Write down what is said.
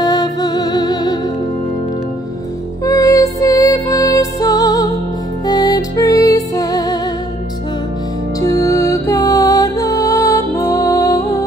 Receive her song and present her to God the Most.